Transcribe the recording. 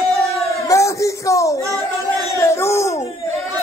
México, Perú.